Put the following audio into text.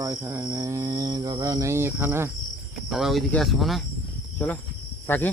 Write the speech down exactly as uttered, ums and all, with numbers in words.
এখানে নেই দাদা, নেই এখানে। দাদা ওইদিকে আছে মনে হয়। চলো সাকি।